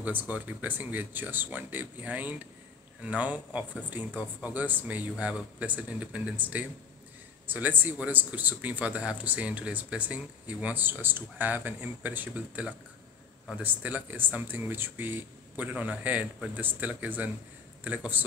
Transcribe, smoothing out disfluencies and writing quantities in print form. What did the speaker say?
August Godly Blessing. We are just one day behind, and now of 15th of August, may you have a blessed Independence Day. So let's see what does Good Supreme Father have to say in today's blessing. He wants us to have an imperishable tilak. Now this tilak is something which we put it on our head, but this tilak is an tilak of